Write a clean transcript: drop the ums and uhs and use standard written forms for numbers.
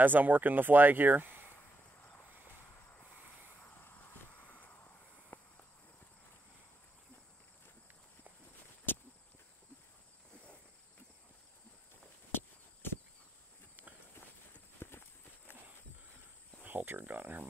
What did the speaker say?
As I'm working the flag here. Halter got in her